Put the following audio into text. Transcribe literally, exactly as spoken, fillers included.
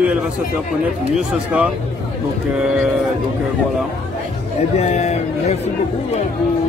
Elle va se faire connaître, mieux ce sera. Donc, euh, donc euh, voilà. Eh bien, merci beaucoup pour.